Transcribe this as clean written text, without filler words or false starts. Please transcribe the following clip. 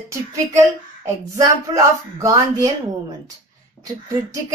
Typical example of Gandhian movement. Critical.